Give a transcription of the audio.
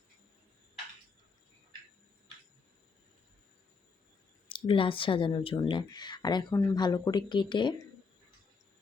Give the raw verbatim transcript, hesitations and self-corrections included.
Glass সাজানোর জন্যে। আর এখন ভালো করে কেটে।